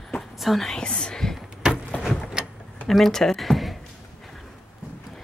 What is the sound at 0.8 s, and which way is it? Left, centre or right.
Speech, centre.